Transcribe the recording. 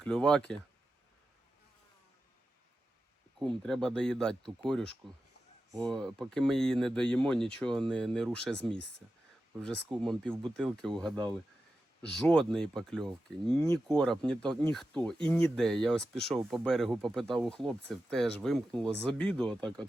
Клюваки. Кум, треба доїдати ту корюшку, бо поки ми її не доїмо, нічого не руше з місця. Ми вже з кумом півбутилки угадали. Жодної покльовки, ні короп, ні то, ніхто і ніде. Я ось пішов по берегу, попитав у хлопців, теж вимкнуло з обіду, отак от.